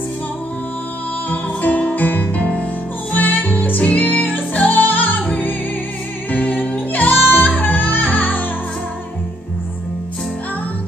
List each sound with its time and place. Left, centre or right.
1.3 s music: left